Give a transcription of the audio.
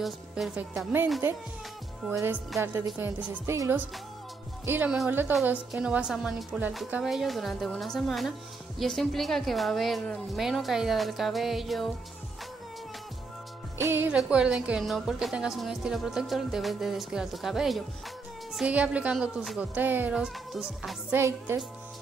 Perfectamente, puedes darte diferentes estilos y lo mejor de todo es que no vas a manipular tu cabello durante una semana y eso implica que va a haber menos caída del cabello. Y recuerden que no porque tengas un estilo protector debes de descuidar tu cabello. Sigue aplicando tus goteros, tus aceites.